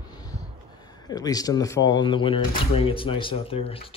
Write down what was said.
At least in the fall and the winter and spring, it's nice out there. It's